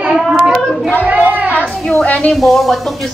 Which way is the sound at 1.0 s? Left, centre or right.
Right.